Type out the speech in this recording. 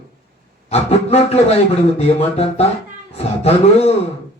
ఆ పుట్నోట్లో రాయబడి ఉంది. ఏమాట అంట? సాతాను.